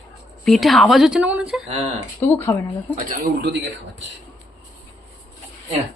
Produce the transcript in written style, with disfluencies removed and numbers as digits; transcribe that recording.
পেটে আওয়াজ হচ্ছে না মনে হচ্ছে? হ্যাঁ। তবু খাবে না দেখো। আচ্ছা, আমি উল্টো দিকে খাওয়াচ্ছি। হ্যাঁ।